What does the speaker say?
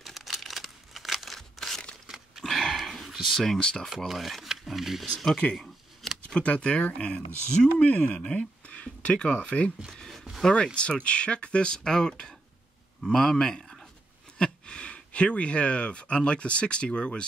Just saying stuff while I undo this. Okay, let's put that there and zoom in, eh? Take off, eh? All right, so check this out, my man. Here we have, unlike the 60 where it was